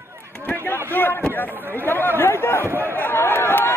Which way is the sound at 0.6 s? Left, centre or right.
Left.